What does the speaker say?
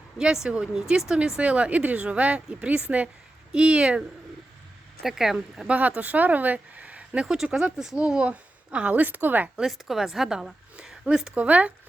Я сьогодні і тісто місила, і дріжджове, і прісне, і таке багатошарове. Не хочу казати слово, ага, листкове, листкове, згадала. Листкове.